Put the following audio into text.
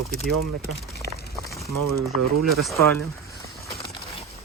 Підйомника. Новий вже руль рестайлінг.